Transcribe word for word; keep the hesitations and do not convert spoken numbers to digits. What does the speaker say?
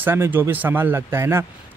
में जो भी सामान लगता है ना।